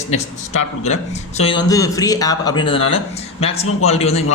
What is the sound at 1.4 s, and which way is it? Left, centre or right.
A man's voice, centre.